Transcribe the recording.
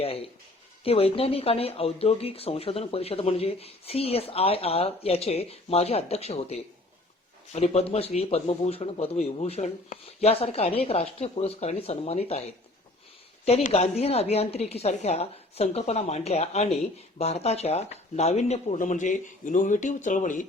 आहे. ते वैज्ञानिक आणि औद्योगिक संशोधन परिषद म्हणजे CSIR याचे माजी अध्यक्ष होते आणि पद्मश्री, पद्मभूषण, पद्मविभूषण यासारख्या अनेक राष्ट्रीय पुरस्कारांनी सन्मानित आहेत. त्यांनी गांधीयन अभियांत्रिकीसारख्या संकल्पना मांडल्या आणि भारताच्या नाविन्यपूर्ण म्हणजे इनोव्हेटिव्ह चळवळी.